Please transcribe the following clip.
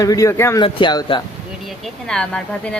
Video કેમ નથી આવતા? વિડીયો કે છે ને, મારા ભાભીને.